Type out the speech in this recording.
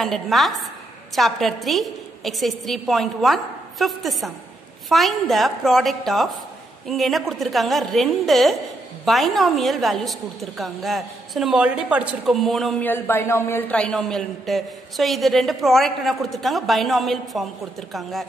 Standard Maths, Chapter 3, Exercise 3.1, fifth sum. Find the product of, இங்க என்ன கொடுத்துருக்காங்க? ரெண்டு பைனாமியல் வேல்யூஸ் கொடுத்துருக்காங்க. ஸோ நம்ம ஆல்ரெடி படிச்சிருக்கோம் மோனோமியல், பைனாமியல், ட்ரைனாமியல்ன்ட்டு. ஸோ இது ரெண்டு ப்ராடக்ட் என்ன கொடுத்துருக்காங்க? பைனாமியல் ஃபார்ம் கொடுத்துருக்காங்க.